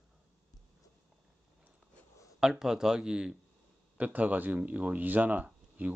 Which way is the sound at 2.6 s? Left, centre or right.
Centre.